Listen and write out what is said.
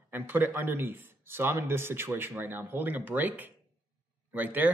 and put it underneath. So I'm in this situation right now. I'm holding a brake right there.